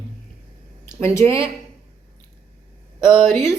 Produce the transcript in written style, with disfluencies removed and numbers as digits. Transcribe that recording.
म्हणजे रील्स.